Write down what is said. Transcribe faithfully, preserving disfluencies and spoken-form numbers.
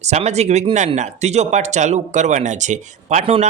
સામાજિક વિજ્ઞાનના ત્રીજો પાઠ ચાલુ કરવાના છે. પાઠનું નામ.